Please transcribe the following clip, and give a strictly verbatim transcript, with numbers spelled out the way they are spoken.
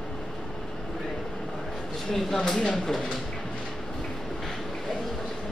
इसमें इतना मर्जी रंग कर दिया।